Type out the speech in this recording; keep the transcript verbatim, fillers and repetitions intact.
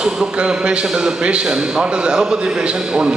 Should look at a patient as a patient, not as an allopathy patient only.